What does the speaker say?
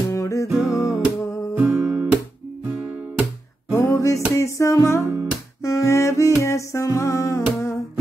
मोड़ दो। ओ भी सी समा, ऐ भी है समा।